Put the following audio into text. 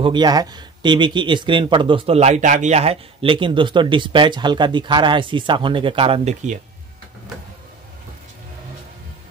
हो गया है। टीवी की स्क्रीन पर दोस्तों लाइट आ गया है, लेकिन दोस्तों डिस्पैच हल्का दिखा रहा है शीशा होने के कारण। देखिए।